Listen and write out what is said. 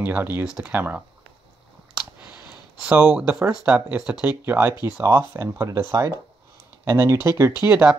You how to use the camera. So the first step is to take your eyepiece off and put it aside. And then you take your T-adapter.